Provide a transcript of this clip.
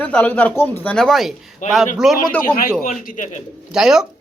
তাহলে কিন্তু আর কমতো, তাই না ভাই? বা ব্লোর মধ্যেও কমতো। কোয়ালিটি দেখেন। যাই হোক।